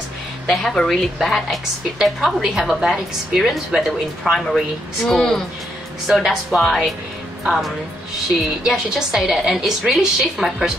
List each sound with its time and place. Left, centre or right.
0.5 s a woman's voice: centre